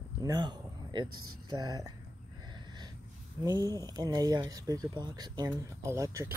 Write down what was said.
No, it's that me and AI Speakerboxxx and Electric